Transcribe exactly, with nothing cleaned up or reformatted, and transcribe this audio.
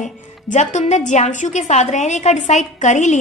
जब तुमने जियांगशु के साथ रहने का डिसाइड कर ही लिया।